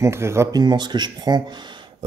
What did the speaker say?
Montrer rapidement ce que je prends.